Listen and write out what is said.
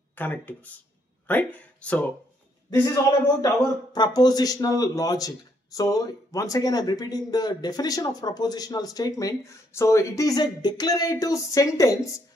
Connectives, right? So this is all about our propositional logic. So once again, I'm repeating the definition of propositional statement. So it is a declarative sentence.